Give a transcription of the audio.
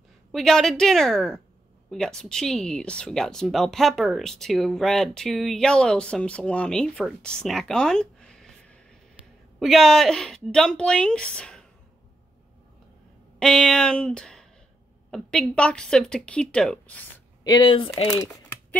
We got a dinner. We got some cheese. We got some bell peppers, 2 red, 2 yellow, some salami for snack on. We got dumplings and a big box of taquitos. It is a